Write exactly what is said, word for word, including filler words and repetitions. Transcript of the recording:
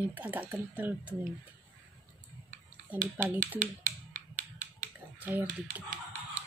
Agak kental tuh. Tadi pagi tuh agak cair dikit.